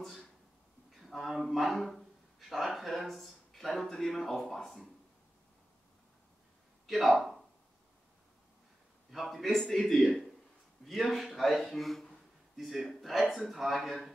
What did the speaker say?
Mann starkes Kleinunternehmen aufpassen? Genau. Ich habe die beste Idee. Wir streichen diese 13 Tage.